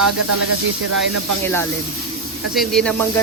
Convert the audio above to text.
Aga talaga sisirain ng pangilalim. Kasi hindi naman.